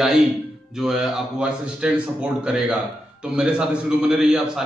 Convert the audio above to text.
AI जो है आपको voice assistant support करेगा। तो मेरे साथ इस वीडियो में बने रहिए, आप सारी।